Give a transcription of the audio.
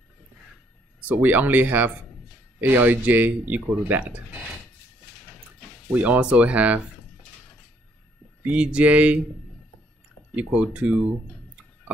So we only have Aij equal to that. We also have Bj equal to